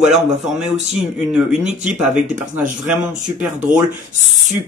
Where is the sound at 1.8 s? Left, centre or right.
Centre.